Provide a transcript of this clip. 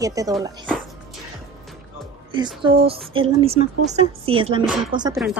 $7. Estos es la misma cosa, sí es la misma cosa, pero en